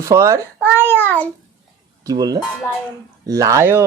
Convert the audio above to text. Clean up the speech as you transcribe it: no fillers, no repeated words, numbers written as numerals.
For কি বললে? Lion.